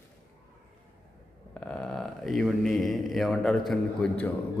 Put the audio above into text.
ఈవిడ్ని ఏమంటారు, కొంచెం.